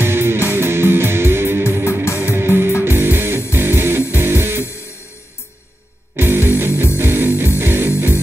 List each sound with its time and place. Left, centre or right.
0.0 s music: right
2.0 s music: left
2.3 s music: right
6.1 s music: right